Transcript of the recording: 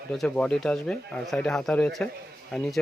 এটা হচ্ছে বডিটা আসবে, আর সাইডে হাতা রয়েছে, আর নিচে।